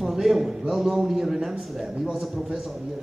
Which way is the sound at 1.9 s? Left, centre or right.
Right.